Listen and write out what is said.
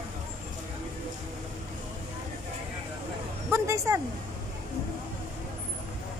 Bundaisan.